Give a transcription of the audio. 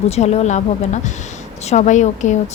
বুঝালেও লাভ হবে না। সবাই ওকে।